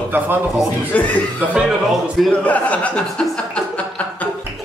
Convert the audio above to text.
Da fahren doch Autos. Da fahren doch Autos. Weder noch.